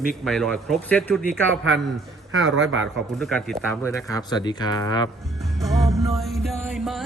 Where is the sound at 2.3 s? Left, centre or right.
Right.